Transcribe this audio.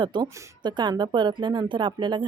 जातो. तर कांदा परतल्यानंतर आपल्याला.